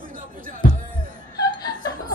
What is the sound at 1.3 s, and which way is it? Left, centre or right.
Music, centre.